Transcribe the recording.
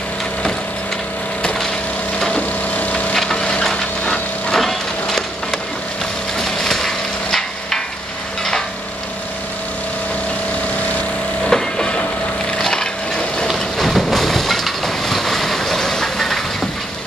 (no speech)